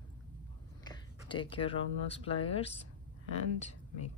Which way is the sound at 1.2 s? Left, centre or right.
Centre.